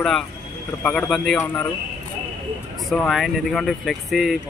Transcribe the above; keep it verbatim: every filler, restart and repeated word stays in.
కూడా ఇక్కడ పగడ్బందీగా ఉన్నారు. సో అండ్ ఎందుకంటే ఫ్లెక్సీ.